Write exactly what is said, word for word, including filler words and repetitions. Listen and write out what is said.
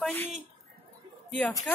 По ней. И оказывается,